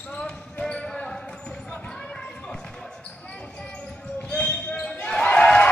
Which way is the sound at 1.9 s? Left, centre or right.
Centre.